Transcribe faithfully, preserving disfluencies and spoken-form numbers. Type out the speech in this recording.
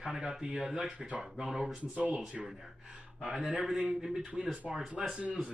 Kinda got the, uh, the electric guitar, going over some solos here and there. Uh, and then everything in between as far as lessons.